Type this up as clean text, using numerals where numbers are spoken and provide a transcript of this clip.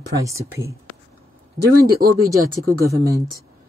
Price to pay. During the OBJ Atiku government,